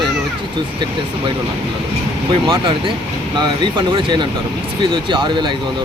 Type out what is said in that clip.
నేను వచ్చి చూసి చెక్ చేస్తే బయట ఉన్నారు పిల్లలు. పోయి మాట్లాడితే నా రీఫండ్ కూడా చేయను అంటారు. బుక్స్ ఫీజు వచ్చి 6,500.